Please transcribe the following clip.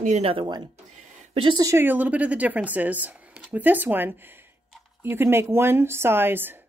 Need another one. But just to show you a little bit of the differences, with this one, you can make one size.